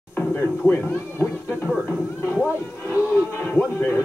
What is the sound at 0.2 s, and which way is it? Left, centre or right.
Speech, left.